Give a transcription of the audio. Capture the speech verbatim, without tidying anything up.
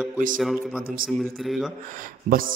आपको इस चैनल के माध्यम से मिलती रहेगा। बस।